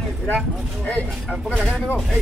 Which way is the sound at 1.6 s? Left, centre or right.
Centre.